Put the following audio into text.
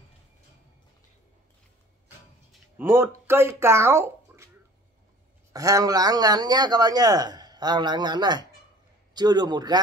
Một cây cáo hàng lá ngắn nhá các bác nhá, hàng lá ngắn này, chưa được 1 gang.